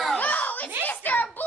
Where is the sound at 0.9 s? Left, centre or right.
Left.